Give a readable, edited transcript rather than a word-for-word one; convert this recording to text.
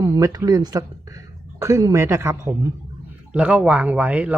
เม็ดทุเรียนสัก ครึ่งเม็ดนะครับผม แล้วก็วางไว้